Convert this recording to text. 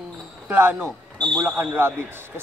Plano ng Bulacan Rabbits.